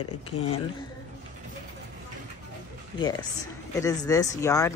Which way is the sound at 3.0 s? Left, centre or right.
Centre.